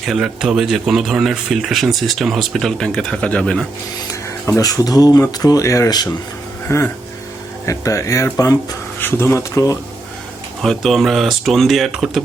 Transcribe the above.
খেয়াল রাখতে হবে যে কোনো ধরনের filtration system hospital ট্যাঙ্কে থাকা যাবে না। আমরা শুধুমাত্র এয়ারেশন, হ্যাঁ, একটা এয়ার পাম্প শুধুমাত্র হয়তো আমরা স্টোন দিয়ে অ্যাড করতে।